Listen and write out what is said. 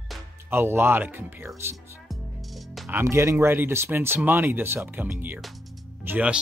A lot of comparisons. I'm getting ready to spend some money this upcoming year. Just